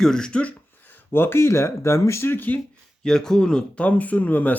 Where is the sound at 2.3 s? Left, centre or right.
Left.